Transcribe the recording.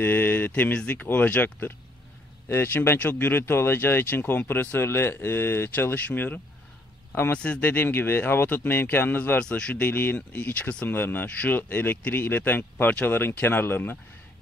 Temizlik olacaktır. Şimdi ben çok gürültü olacağı için kompresörle çalışmıyorum. Ama siz dediğim gibi hava tutma imkanınız varsa şu deliğin iç kısımlarına, şu elektriği ileten parçaların kenarlarına.